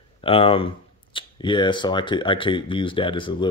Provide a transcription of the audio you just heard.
Yeah, so I could use that as a little